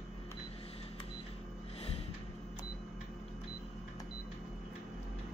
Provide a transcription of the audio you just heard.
(no speech)